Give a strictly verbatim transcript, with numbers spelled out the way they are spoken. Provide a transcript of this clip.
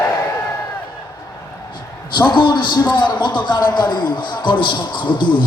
শকুন শিবার মতো কারাকারি করে শঙ্খ দিয়ে।